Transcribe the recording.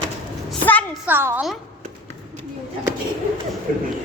สั้นสอง